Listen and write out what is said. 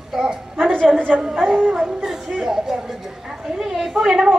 வந்துருச்சு வந்துருச்சு வந்துருச்சு. இல்லையே, இப்போ என்னமோ.